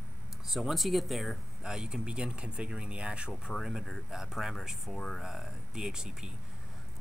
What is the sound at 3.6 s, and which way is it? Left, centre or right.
Speech, centre.